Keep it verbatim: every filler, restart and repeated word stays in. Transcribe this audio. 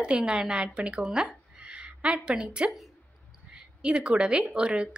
தேங்காய் எண்ணெய் ஆட் பண்ணிக்கோங்க. ஆட் பண்ணிவிட்டு இது கூடவே ஒரு